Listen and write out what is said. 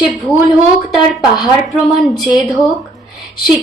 সে ভুল হোক, তার পাহাড় প্রমাণ জেদ হোক।